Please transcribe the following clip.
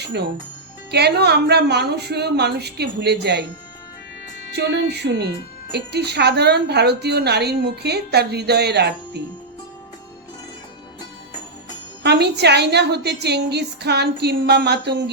প্রশ্ন, কেন আমরা মানুষ হয়েও মানুষকে ভুলে যাই? চলুন শুনি একটি সাধারণ ভারতীয় নারীর মুখে তার হৃদয়ের আরতি। আমি চাই না হতে চেঙ্গিস খান কিংবা মাতঙ্গী।